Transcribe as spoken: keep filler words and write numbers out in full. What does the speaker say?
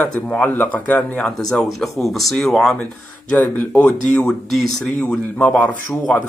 كاتب معلقة كاملة عن تزاوج الأخوة وبصير، وعامل جايب ال O D وال D ثلاثة والما بعرف شو، وعم.